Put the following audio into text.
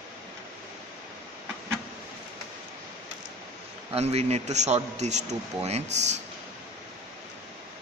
And we need to short these 2 points.